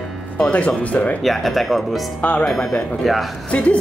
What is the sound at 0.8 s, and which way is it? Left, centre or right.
Speech, left.